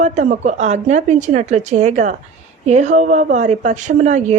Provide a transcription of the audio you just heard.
తమకు ఆజ్ఞాపించినట్లు చేయగా యెహోవా వారి పక్షమున.